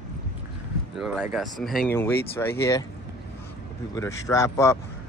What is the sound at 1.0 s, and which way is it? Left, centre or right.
Speech, centre.